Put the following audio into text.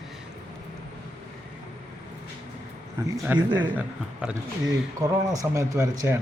ഇത് പറഞ്ഞു. ഈ കൊറോണ സമയത്ത് വരച്ചതാണ്.